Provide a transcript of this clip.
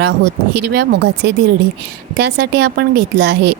आहोत हिरव्या मुगाचे धिरडे. त्यासाठी आपण घेतलं आहे.